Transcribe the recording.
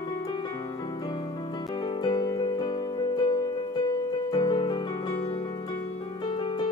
(no speech)